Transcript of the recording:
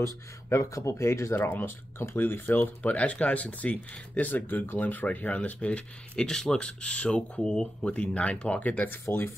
We have a couple pages that are almost completely filled, but as you guys can see, this is a good glimpse right here on this page. It just looks so cool with the 9 pocket that's fully